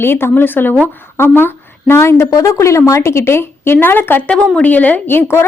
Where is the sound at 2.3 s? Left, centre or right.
Left.